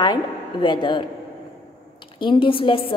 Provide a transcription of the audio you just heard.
And weather. In this lesson,